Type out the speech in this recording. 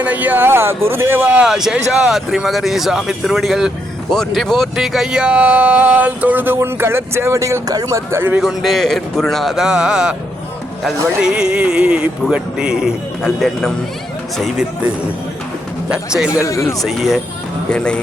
ஐயா குருதேவா சேஷாத்ரி மகரிஷி சுவாமி திருவடிகள் போற்றி போற்றி. கையால் தொழுது உன் கழற்சேவடிகள் கழுமத் தழுவி கொண்டேன் குருநாதா. நல்வழி புகட்டி நல்லெண்ணம் செய்வித்து நற்செயல்கள் செய்ய என்னை.